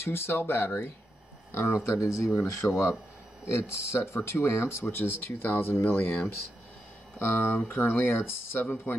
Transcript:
2-cell battery. I don't know if that is even going to show up. It's set for 2 amps, which is 2,000 milliamps. Currently at 7.9